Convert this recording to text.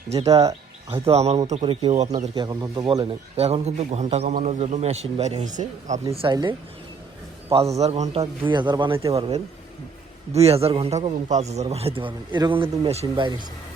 যেটা হয়তো আমার মতো করে কেউ আপনাদেরকে এখন পর্যন্ত বলে নাই। তো এখন কিন্তু ঘন্টা কমানোর জন্য মেশিন বাইরে হয়েছে। আপনি চাইলে 5000 ঘন্টা 2000 বানাইতে পারবেন, 2000 ঘন্টা এবং 5000 বানাইতে পারবেন, এরকম কিন্তু মেশিন বাইরে হয়েছে।